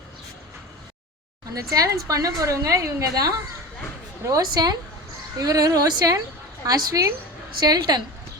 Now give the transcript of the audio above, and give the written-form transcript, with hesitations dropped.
அந்த சேலஞ்ச் பண்ண போகிறவங்க இவங்க தான். ரோஷன், இவர் ரோஷன், அஸ்வின், ஷெல்டன்.